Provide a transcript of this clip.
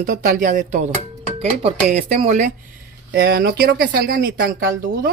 Total ya de todo, ¿ok? Porque este mole no quiero que salga ni tan caldudo.